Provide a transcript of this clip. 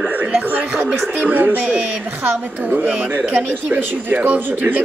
לכל אחד ב Steam הוא בחר בתור, קניתי פשוט את Call of Duty.